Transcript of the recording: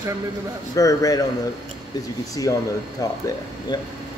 Very red on the, as you can see on the top there. Yep.